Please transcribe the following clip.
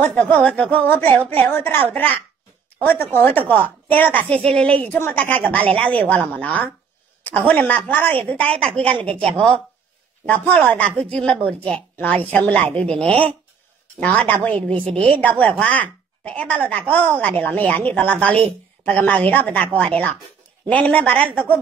အိၣ်သကိး အိၣ်သကိး အိၣ်ပျဲၢ် အိၣ်ပျဲၢ် အိၣ်သရၣ် အိၣ်သရၣ် အိၣ်သကိး အိၣ်သကိး တဲလိာ်သးစ့စ့လ့လ့ ယဆိကမိၣ်တၢ်ခါကဘၣ်လဲၤလၢအဂ့ၢ်ဝီလီၤမ့ၢ်နီၤ. အဃိန့ၣ် မၤဖျါထီၣ်က့ၤသုတၢ်အဲၣ်တၢ်ကွံခါန့ၣ်တစဲးဖိ, ဒီးဖီၣ်လီၤသးသုစုမ့ၢ်ဘူးတစဲးနီၤ, ယဆၢမုၢ်လၢ်သုဒ်န့ၣ် နီၤ, ဒီပုၢ် ABCD ဒီပုၢ်ဝဲၢ်ခွါ, ပအဲၣ်ဘၣ်လိာ်သးကိးဂၤဒဲးလီၤ မ့ၢ်ယၤ နံၣ်သီလါသီလံ, ပကမၤဂ့ၤထီၣ်ပသးကိးဂၤဒဲးလီၤ. နဲနမ့ၢ်ဘၣ်တၢ်သကိး